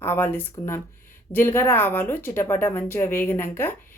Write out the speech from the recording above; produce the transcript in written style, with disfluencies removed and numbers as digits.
ఆవాలు తీసుకున్నాం. జీలకర్ర ఆవాలు చిటపట మంచిగా వేగినాక.